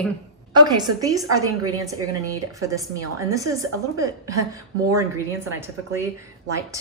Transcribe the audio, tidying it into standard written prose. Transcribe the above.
Okay, so these are the ingredients that you're gonna need for this meal. And this is a little bit more ingredients than I typically like.